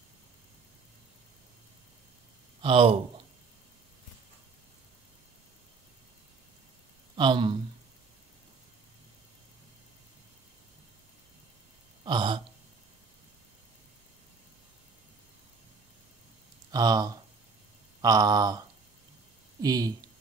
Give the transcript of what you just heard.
Au. Am. Ah. A. A. I.